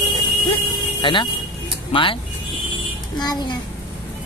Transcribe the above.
তাই না? মায়? মা বিনা।